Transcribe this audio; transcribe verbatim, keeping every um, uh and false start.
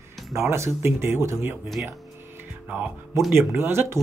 Đó là sự tinh tế của thương hiệu quý vị ạ. Đó, một điểm nữa rất thú.